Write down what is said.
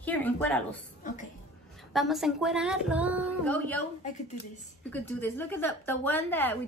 Here, encuéralos. Okay. Vamos a encuerarlo. Go, yo. I could do this. You could do this. Look at the one that we